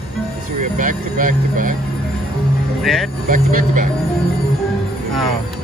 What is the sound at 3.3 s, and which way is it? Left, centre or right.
Speech, right.